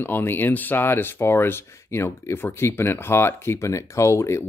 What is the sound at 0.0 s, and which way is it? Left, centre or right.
Speech, left.